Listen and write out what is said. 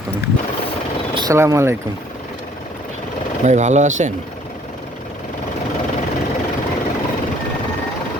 আসসালামু আলাইকুম ভাই, ভালো আছেন?